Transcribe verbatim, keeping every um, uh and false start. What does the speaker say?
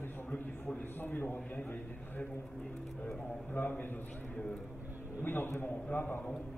Frisson Bleu qui frôle les cent mille euros de gain. Il a été très bon euh, en plat, mais aussi... Euh, oui, non, très bon en plat, pardon.